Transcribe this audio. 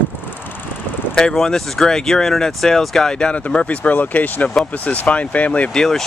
Hey everyone, this is Greg, your internet sales guy down at the Murfreesboro location of Bumpus's fine family of dealerships.